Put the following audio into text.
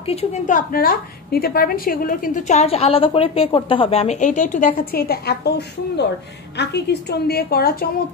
কিছু কিন্তু আপনারা নিতে পারবেন, সেগুলোর কিন্তু চার্জ আলাদা করে পে করতে হবে। আমি এইটা একটু দেখাচ্ছি, এটা এত সুন্দর আকিক স্টোন দিয়ে করা চমৎকার।